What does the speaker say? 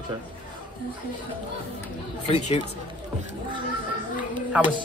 Fruit shoots. How was